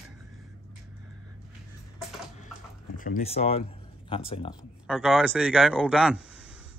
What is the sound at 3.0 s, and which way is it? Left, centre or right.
Speech, left.